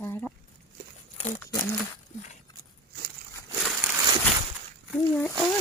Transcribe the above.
ตายแล้ว เขียนเลย นี่ไงโอ้ย